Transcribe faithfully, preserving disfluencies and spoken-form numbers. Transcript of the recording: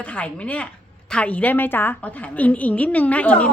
ถ่ายไหมเนี่ย ถ่ายอีกได้ไหมจ๊ะ เอาถ่ายมา อีกอีกนิดนึงนะอีกนิด